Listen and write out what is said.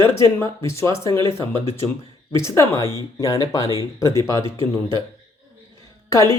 പുനർജന്മ വിശ്വാസങ്ങളെ സംബന്ധിച്ചും വിശദമായി ജ്ഞാനപ്പാനയിൽ പ്രതിപാദിക്കുന്നുണ്ട്. കലി.